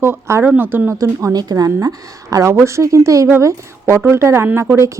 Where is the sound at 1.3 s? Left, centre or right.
Right.